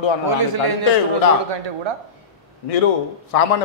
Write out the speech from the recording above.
అన్న పోలీసులు ఏం చేస్తున్నారో దానికంటే కూడా చూడు కంటే కూడా మీరు సామాన్య.